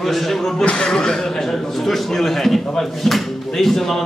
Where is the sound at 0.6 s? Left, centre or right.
Left.